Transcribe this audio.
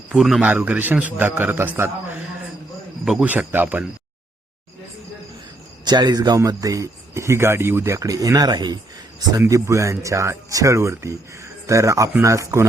पूर्ण मार्गदर्शन सुद्धा करत असतात. बघू शकता आपण, चाळीसगावमध्ये ही गाडी उद्याकडे येणार आहे संदीप भुयांच्या छळवरती. तर आपणास कोणा.